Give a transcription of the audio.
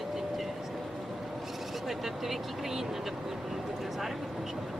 Це интересно. Слухай, тобто в якій країні треба бути на заробітку, щоб